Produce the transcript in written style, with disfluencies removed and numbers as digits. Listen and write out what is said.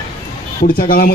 पुढच्या काळामध्ये.